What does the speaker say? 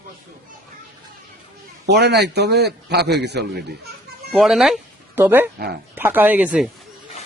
পড়ে নাই, তবে ফাঁক হয়ে গেছে অলরেডি। পড়ে নাই তবে হ্যাঁ। ফাঁকা হয়ে গেছে।